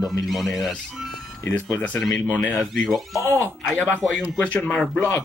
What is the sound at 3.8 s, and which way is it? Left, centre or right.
Speech, left.